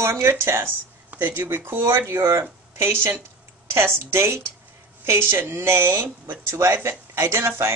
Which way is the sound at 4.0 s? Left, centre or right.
Right.